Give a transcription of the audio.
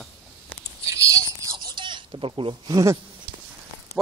Fermín, hijo puta. Te por culo.